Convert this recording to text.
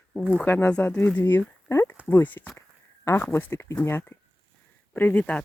Вуха назад відвів. Так, Бусечка? А хвостик підняти. Привітати.